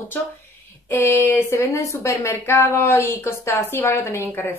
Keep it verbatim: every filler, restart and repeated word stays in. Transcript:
Mucho. Eh, se vende en supermercados y cosas así, ¿vale? Lo tenéis en Carrefour.